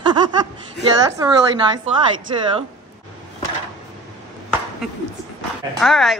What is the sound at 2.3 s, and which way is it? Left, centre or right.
Speech, centre.